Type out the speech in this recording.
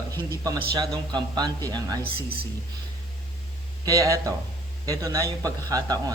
Hindi pa masyadong kampante ang ICC. Kaya eto na yung pagkakataon.